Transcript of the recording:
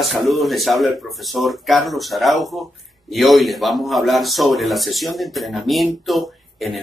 Saludos, les habla el profesor Carlos Araujo y hoy les vamos a hablar sobre la sesión de entrenamiento en el